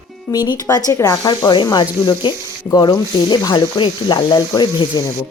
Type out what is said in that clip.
Minute 5 রাখার পরে মাছগুলোকে গরম তেলে ভালো করে একটু লাল লাল করে ভেজে নেব।